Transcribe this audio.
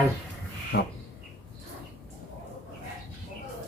ครับ